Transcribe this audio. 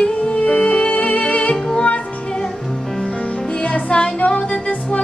Was Kim. Yes, I know that this was.